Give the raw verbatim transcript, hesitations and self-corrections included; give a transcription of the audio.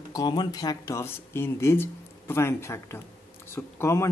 Common factors in these prime factor. So common.